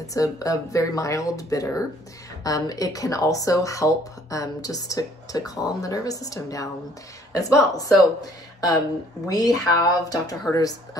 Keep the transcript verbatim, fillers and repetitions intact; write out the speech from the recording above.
It's a, a very mild bitter. Um, it can also help um, just to, to calm the nervous system down as well. So um, we have Doctor Harder's